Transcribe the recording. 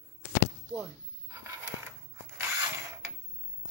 1.